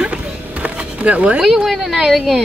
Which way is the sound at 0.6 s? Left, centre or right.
Right.